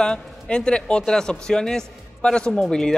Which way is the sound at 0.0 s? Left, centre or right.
Centre.